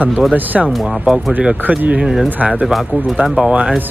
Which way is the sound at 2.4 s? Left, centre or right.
Right.